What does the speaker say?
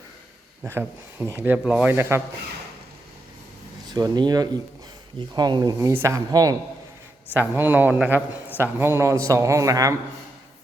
นะครับนี่เรียบร้อยนะครับ ส่วนนี้ก็อีกห้องหนึ่งมี3ห้อง3ห้องนอนนะครับ3ห้องนอน2ห้องน้ำ